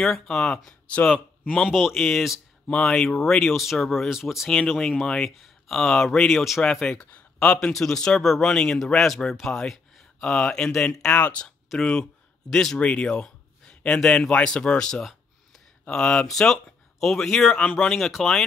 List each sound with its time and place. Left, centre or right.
0.0 s speech: centre
2.7 s speech: centre